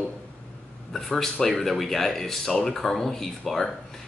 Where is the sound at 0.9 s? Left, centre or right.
Centre.